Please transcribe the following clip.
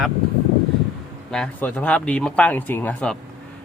นะสวยสภาพดีมากๆจริงๆนะสำหรับ